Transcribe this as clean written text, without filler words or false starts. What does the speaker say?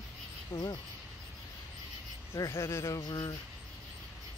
I don't know. They're headed over.